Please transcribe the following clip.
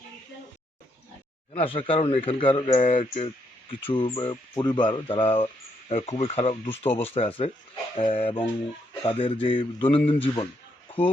এখানে আসার কারণ এখানকার কিছু পরিবার যারা খুবই খারাপ দুস্থ অবস্থায় আছে এবং তাদের যে দৈনন্দিন জীবন খুব।